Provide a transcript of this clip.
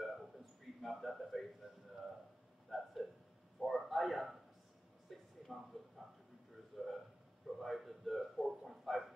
OpenStreetMap database, and that's it. For ION, 1,600 contributors provided 4.5